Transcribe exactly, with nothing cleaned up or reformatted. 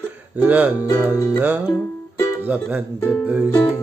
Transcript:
La la la la, ben de böyleyim.